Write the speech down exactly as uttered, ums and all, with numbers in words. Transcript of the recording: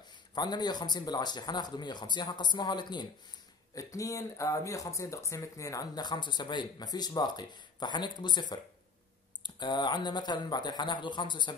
فعندنا مية وخمسين بالعشرة، حناخذ مية وخمسين حنقسموها على اثنين، اثنين آه مية وخمسين تقسيم اثنين عندنا خمسة وسبعين، ما فيش باقي فحنكتبه صفر. آه عندنا مثلا بعدين حناخذ ال خمسة وسبعين.